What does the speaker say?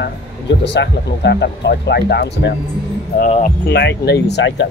យុទ្ធសាស្ត្រនៅក្នុងការកាត់បន្ថយថ្លៃដើមសម្រាប់ផ្នែកនៃវិស័យក